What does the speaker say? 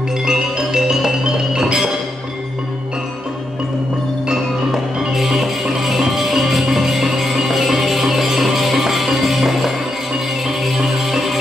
(no speech)